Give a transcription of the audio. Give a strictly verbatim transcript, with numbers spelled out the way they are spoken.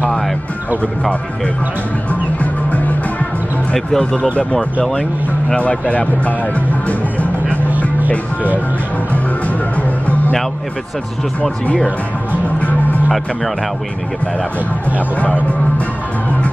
Pie over the coffee cake. It feels a little bit more filling, and I like that apple pie taste to it. Now, if it's since it's just once a year, I'd come here on Halloween and get that apple apple pie.